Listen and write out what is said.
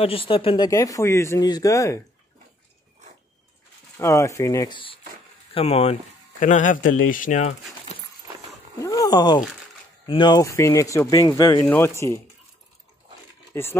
I just opened the gate for you and you go. Alright, Phoenix. Come on. Can I have the leash now? No. No, Phoenix, you're being very naughty. It's not.